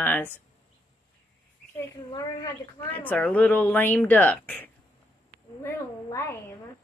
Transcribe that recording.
So you can learn how to climb. It's our little lame duck. Little lame.